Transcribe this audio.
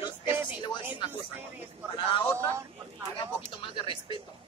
Eso sí le voy a decir una cosa. Para la otra, haga un poquito más de respeto.